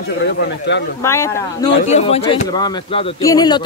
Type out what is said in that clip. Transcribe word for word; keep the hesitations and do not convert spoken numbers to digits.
Creo yo, para mezclarlo. Vaya. No, tío Foncho. Se le van a mezclar, tío. Tiene el otro.